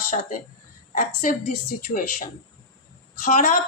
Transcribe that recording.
সাথে। Accept this situation. খারাপ।